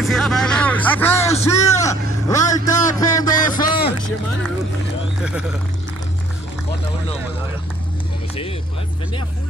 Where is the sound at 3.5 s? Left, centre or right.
Left.